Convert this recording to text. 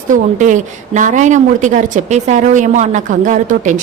ఉంటే నారాయణమూర్తి గారు చెప్పేశారో ఏమో అన్న కంగారుతో టెన్షన్.